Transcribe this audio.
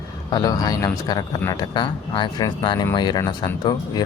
Hello, hi, ನಮಸ್ಕಾರ Karnataka. Hi friends, ನಾನು ನಿಮ್ಮ ಈರಣ್ಣ ಸಂತು.